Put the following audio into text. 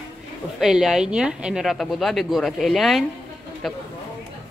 В Эль-Айне, Эмират Абу-Даби, город Эль-Айн. Так.